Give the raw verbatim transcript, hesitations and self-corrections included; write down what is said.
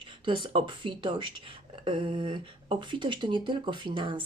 To jest obfitość. Yy, obfitość to nie tylko finanse.